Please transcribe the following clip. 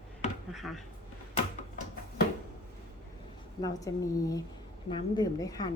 นะคะ เราจะมีน้ำดื่มด้วยค่ะ